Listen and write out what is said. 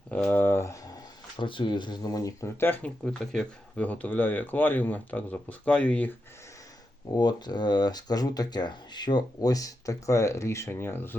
Працюю з різноманітною технікою, так як виготовляю акваріуми, так запускаю їх. От, скажу таке, що ось таке рішення з